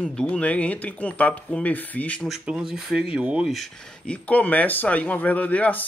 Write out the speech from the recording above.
Windu, né, entra em contato com Mephisto nos planos inferiores e começa aí uma verdadeira